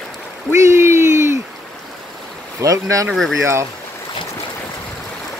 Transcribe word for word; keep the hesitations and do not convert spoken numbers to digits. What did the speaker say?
Whee! Floating down the river, y'all.